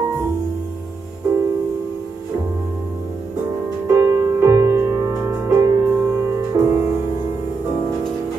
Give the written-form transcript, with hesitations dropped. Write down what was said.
(no speech)